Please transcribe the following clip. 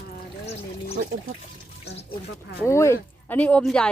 เด้อนี่นี่ อมพระ อมพระพา อุ้ย อันนี้อมใหญ่